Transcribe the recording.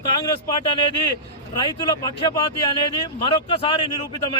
Congress party అనేది రైతుల పక్షపాతి అనేది మరొక్కసారి నిరూపితమైంది.